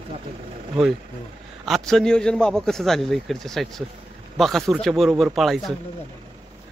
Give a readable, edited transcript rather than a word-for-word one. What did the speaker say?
होय. आजचं नियोजन बाबा कसं झालेलं इकडच्या साईडचं, बकासूरच्या बरोबर पळायचं? चांगलं झालं.